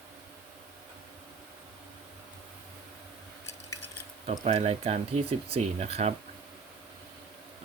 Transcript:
ต่อไปรายการที่ 14 นะครับ